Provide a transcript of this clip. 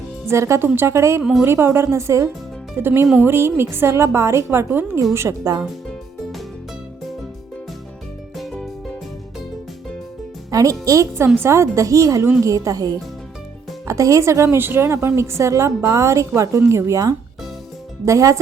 जर का तुमच्याकडे मोहरी पावडर नसेल तर तुम्ही मोहरी मिक्सरला बारीक वाटून घेऊ शकता. आणि 1 चमचा दही घालून घेत आहे. आता हे सगळं मिश्रण आपण मिक्सरला बारीक वाटून घेऊया. दह्याचं